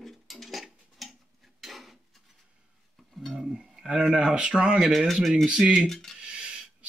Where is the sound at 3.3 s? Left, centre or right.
Centre.